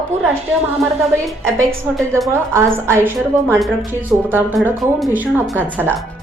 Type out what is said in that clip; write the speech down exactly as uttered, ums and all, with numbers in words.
नागपूर राष्ट्रीय महामार्गावरील अपेक्स हॉटेलजवळ आज आयशर व मालट्रकची जोरदार धडक होऊन भीषण अपघात झाला.